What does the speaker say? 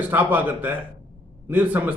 Stop ಆಗುತ್ತೆ, ನೀರು ಸಮಸ್ಯೆ.